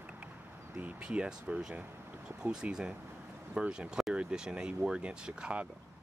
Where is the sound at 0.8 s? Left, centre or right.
Centre.